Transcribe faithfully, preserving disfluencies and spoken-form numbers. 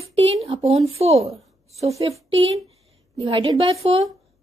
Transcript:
Fifteen upon four. So fifteen divided by four.